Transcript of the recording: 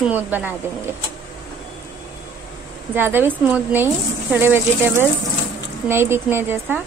Smooth बना देंगे, ज़्यादा भी स्मूथ नहीं, थोड़े वेजिटेबल्स नहीं दिखने जैसा।